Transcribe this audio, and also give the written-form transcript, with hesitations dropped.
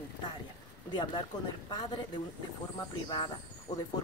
De hablar con el padre de forma privada o de forma